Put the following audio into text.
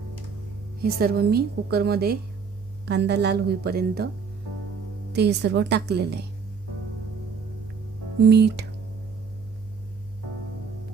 हे सर्व मी कुकरमध्ये कांदा लाल होईपर्यंत ते हे सर्व टाकलेलं आहे. मीठ.